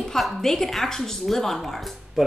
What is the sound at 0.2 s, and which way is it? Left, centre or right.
A woman's voice, centre.